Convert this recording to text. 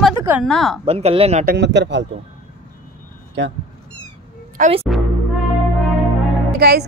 मत करना। बंद कर ले, नाटक मत कर फालतू। क्या? अब इस गाइस।